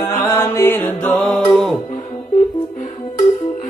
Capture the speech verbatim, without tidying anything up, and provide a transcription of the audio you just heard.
I need a dough.